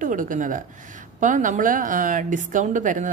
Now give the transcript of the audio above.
കൊടുക്കുന്നത്. അപ്പോൾ നമ്മൾ ഡിസ്കൗണ്ട് തരുന്നത്.